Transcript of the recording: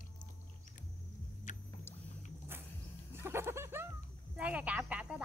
Lấy cái cạp cạp cái.